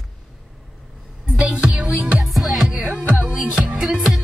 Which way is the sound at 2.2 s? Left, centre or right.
Centre.